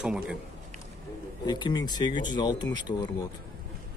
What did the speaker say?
Сом экен. 2860 доллар болот.